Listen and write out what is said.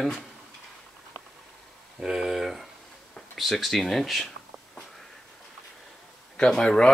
16 inch. Got my rod.